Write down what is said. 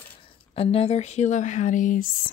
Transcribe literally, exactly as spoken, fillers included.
Another Hilo Hatties.